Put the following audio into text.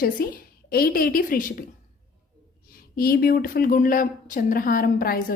వచ్చేసి 880 free shipping. ఈ beautiful Gundla చంద్రహారం price.